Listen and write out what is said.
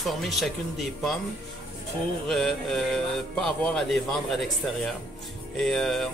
Former chacune des pommes pour pas avoir à les vendre à l'extérieur. Et